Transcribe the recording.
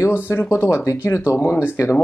用することができると思うんですけども。